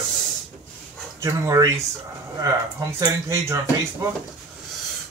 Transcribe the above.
Jim and Lori's homesteading page on Facebook.